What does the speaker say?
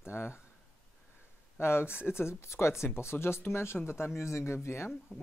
It's quite simple. So just to mention that I'm using a VM.